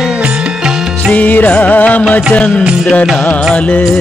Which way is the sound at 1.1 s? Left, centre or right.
Left.